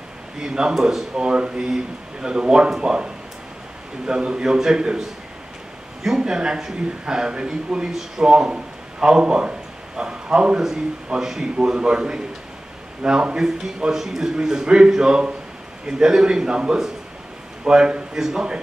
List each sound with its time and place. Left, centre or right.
0.4 s a man's voice: centre
0.7 s speech: centre
1.1 s a man's voice: centre
6.0 s a man's voice: centre